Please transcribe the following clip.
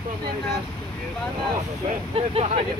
13, 12. Bez wahania.